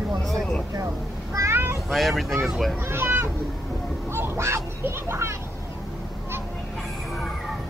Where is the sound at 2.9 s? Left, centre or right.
Right.